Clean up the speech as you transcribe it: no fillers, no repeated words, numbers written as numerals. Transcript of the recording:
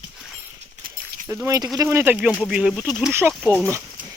Ви думаєте, куди вони так б'єм побігли? Бо тут грушок повно.